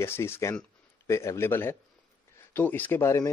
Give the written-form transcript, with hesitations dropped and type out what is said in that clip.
BscScan पे available है। तो इसके बारे में।